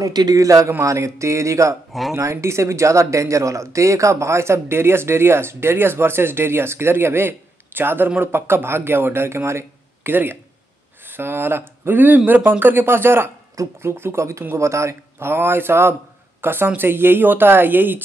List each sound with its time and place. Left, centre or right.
0.0 s a man's voice: right
0.4 s speech: right
1.9 s speech: centre
2.1 s speech: right